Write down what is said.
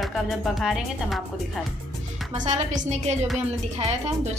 तड़का जब बघारेंगे तब हम आपको दिखा दें। मसाला पीसने के लिए जो भी हमने दिखाया था, 2।